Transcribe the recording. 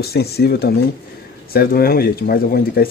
Sensível também serve do mesmo jeito, mas eu vou indicar esse.